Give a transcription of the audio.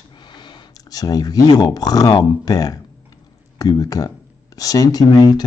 Schrijf ik hierop gram per kubieke centimeter.